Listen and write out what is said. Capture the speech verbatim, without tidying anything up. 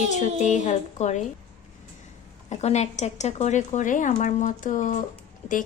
কিছুতেই হেল্প করে। এখন একটা একটা করে করে আমার মতো।